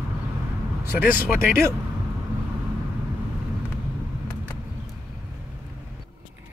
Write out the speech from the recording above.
So this is what they do.